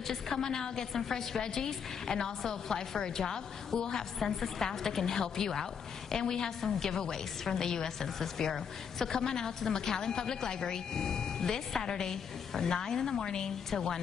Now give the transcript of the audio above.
Just come on out, get some fresh veggies, and also apply for a job. We will have census staff that can help you out, and we have some giveaways from the U.S. Census Bureau. So come on out to the McAllen Public Library this Saturday from 9 in the morning to 1.